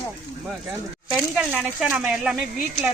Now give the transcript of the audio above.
பெண்கள் நினைச்சா நம்ம எல்லாமே வீட்டுல.